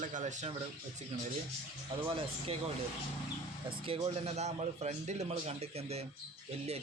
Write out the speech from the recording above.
Collection ഇവിടെ വെച്ചിരിക്കണവർ. അതുപോലെ SK gold, SK gold തന്നെ നമ്മൾ ഫ്രണ്ടിൽ നമ്മൾ കണ്ടിരിക്കുന്നത് വലിയ.